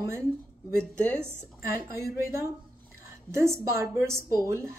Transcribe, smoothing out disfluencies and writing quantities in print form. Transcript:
With this and Ayurveda? This barber's pole.